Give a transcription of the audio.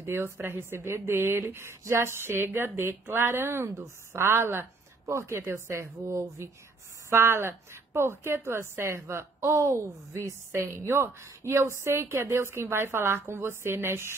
Deus para receber dele, já chega declarando: fala, porque teu servo ouve. Fala, porque tua serva ouve, Senhor. E eu sei que é Deus quem vai falar com você nesta